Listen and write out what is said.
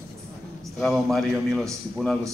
Zdravo Marijo, milosti puna,